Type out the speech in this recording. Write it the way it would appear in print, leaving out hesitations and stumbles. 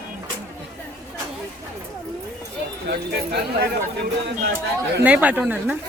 नाही पाठवणार ना?